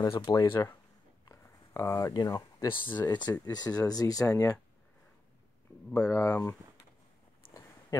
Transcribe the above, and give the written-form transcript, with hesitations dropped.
As a Blazer. You know, this is a Z Zegna, but you